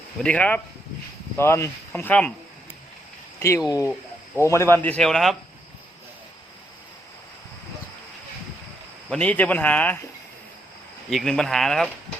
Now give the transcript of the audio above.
สวัสดีครับ ตอนค่ำๆที่อู่โอมาริวันดีเซลนะครับ วันนี้เจอปัญหา อีกหนึ่งปัญหานะครับ